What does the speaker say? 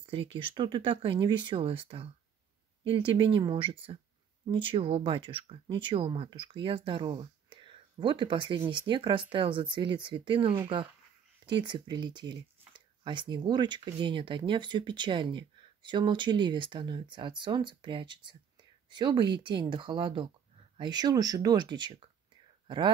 Старики, что ты такая невеселая стала? Или тебе не можется? Ничего, батюшка, ничего, матушка, я здорова. Вот и последний снег растаял, зацвели цветы на лугах, птицы прилетели. А Снегурочка день ото дня все печальнее, все молчаливее становится, от солнца прячется. Все бы ей тень да холодок, а еще лучше дождичек.